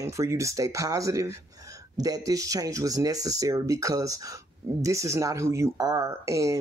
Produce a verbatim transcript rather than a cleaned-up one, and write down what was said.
For you to stay positive, that this change was necessary because this is not who you are. And